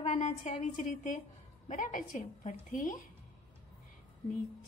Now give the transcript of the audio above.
કરવાના છે આવી જ રીતે, બરાબર છે? ઉપરથી નીચે.